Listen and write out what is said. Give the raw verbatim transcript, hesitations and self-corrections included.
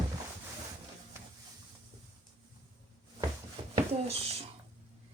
Теж.